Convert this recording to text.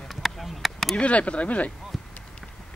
I wyżej, Piotrek, wyżej.